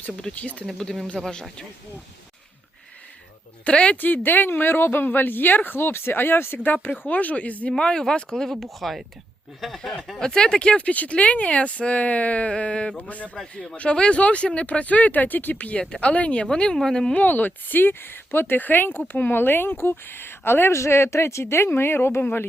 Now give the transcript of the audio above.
Будуть їсти, не будемо їм заважати. Третій день ми робимо вольєр, хлопці, а я завжди приходжу і знімаю вас, коли ви бухаєте. Оце таке впечатлення, Що ми не працюємо. Що ви зовсім не працюєте, а тільки п'єте. Але ні, вони в мене молодці, потихеньку, помаленьку. Але вже третій день ми робимо вольєр.